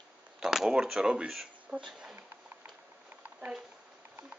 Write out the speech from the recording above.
Tá hovor, čo robíš. Počkaj. Tak.